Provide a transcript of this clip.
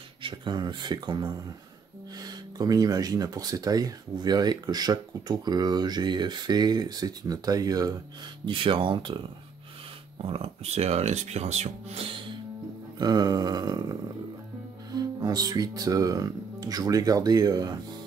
Chacun fait comme il imagine pour ses tailles. Vous verrez que chaque couteau que j'ai fait, c'est une taille différente. Voilà, c'est à l'inspiration. Ensuite, je voulais garder.